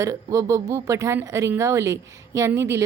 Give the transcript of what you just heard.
व बब्बू पठाण रिंगावले यांनी दिले.